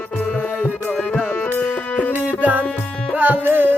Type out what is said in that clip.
পোড়াই দয়াল নিদান কালে।